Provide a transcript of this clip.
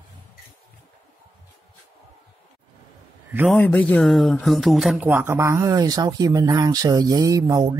Rồi bây giờ hưởng thụ thành quả các bạn ơi. Sau khi mình hàng sợi dây màu.